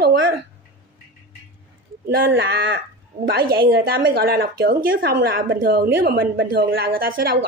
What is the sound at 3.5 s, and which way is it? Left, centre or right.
A woman's voice, right.